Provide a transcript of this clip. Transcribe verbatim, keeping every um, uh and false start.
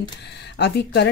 अभी करंट।